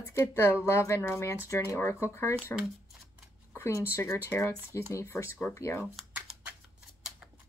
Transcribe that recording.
Let's get the Love and Romance Journey Oracle cards from Queen Sugar Tarot, excuse me, for Scorpio.